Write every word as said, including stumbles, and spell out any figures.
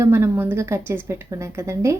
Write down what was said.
మనం ముందుగా కట్ చేసి పెట్టుకున్నాం కదండి.